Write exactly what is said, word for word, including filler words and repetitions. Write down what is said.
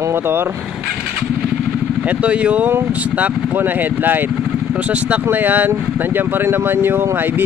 Motor. Ito yung stock ko na headlight. So sa stock na yan, nandiyan pa rin naman yung high beam.